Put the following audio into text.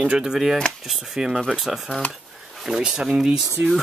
Enjoyed the video, just a few of my books that I found. I'm going to be selling these two.